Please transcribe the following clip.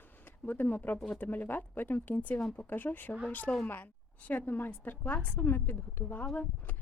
Будемо пробувати малювати, потім в кінці вам покажу, що вийшло у мене. Ще до майстер-класу ми підготували.